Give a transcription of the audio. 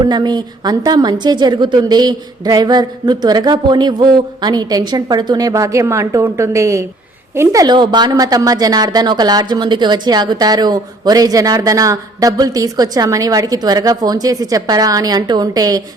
పున్నమి, అంతా మంచే జరుగుతుంది. డ్రైవర్ నువ్వు త్వరగా పోనివ్వు అని టెన్షన్ పడుతూనే భాగ్యమ్మ అంటూ ఉంటుంది. ఇంతలో భానుమతమ్మ జనార్దన్ ఒక లాడ్జ్ ముందుకు వచ్చి ఆగుతారు. ఒరే జనార్దన, డబ్బులు తీసుకొచ్చామని వాడికి త్వరగా ఫోన్ చేసి చెప్పరా అని అంటూ ఉంటే